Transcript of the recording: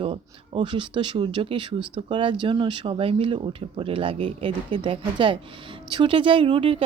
অসুস্থ সূর্যকে সুস্থ করার জন্য সবাই মিলে উঠে পড়ে লাগে। এদিকে দেখা যায় ছুটে যায় রুডির।